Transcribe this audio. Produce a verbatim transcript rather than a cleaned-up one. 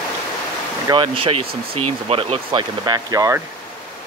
I'll go ahead and show you some scenes of what it looks like in the backyard.